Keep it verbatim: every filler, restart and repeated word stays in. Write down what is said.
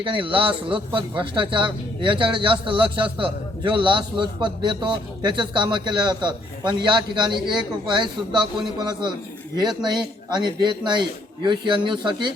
ठिकाणी लाच लुचपत, भ्रष्टाचार याच्याकडे जास्त लक्ष असतं. जो लाच लुचपत देतो त्याचेच कामं केले जातात, पण या ठिकाणी एक रुपयासुद्धा कोणी कोणाचं घेत नाही आणि देत नाही. युशियन न्यूजसाठी.